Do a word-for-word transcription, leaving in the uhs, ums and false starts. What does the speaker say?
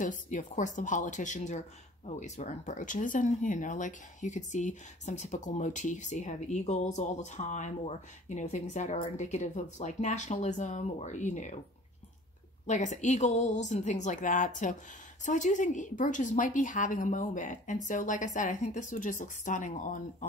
So, of course, the politicians are always wearing brooches, and, you know, like you could see some typical motifs. You have eagles all the time, or, you know, things that are indicative of like nationalism, or, you know, like I said, eagles and things like that. So, so I do think brooches might be having a moment. And so, like I said, I think this would just look stunning on, on.